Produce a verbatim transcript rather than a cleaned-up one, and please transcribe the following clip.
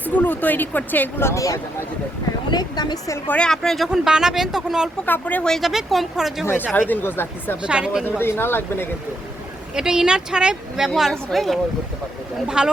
গুলো তৈরি করছে এগুলো দিয়ে। পায়জামা, এই যে দেখেন। হ্যাঁ, অনেক দামে সেল করে। আপনারা যখন বানাবেন তখন অল্প কাপড়ে হয়ে যাবে, কম খরচে হয়ে যাবে। হ্যাঁ, সাড়ে তিন গজ লাগতেছে আপনার জামা পায়জামাটা সাড়ে তিন গজ। ইনার লাগবে না কিন্তু। এটা ইনার ছাড়াই ব্যবহার হবে। ইনার ছাড়াই ব্যবহার করতে পারবে। ভালো।